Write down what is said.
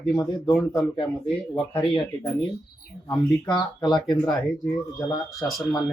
मध्ये दौंड तालुक्यामध्ये वखारी या ठिकाणी अंबिका कला केंद्र आहे, ज्याला शासन मान्य.